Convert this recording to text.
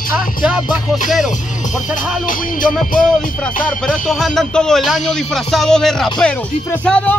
Hasta bajo cero. Por ser Halloween yo me puedo disfrazar, pero estos andan todo el año disfrazados de raperos. ¿Disfrazado?